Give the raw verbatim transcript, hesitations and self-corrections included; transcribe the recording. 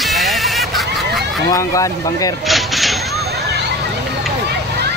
Kumuha ang kuan, bunker.